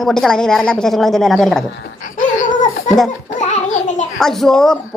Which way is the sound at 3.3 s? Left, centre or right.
Left.